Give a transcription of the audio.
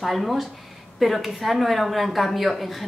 Palmos, pero quizá no era un gran cambio en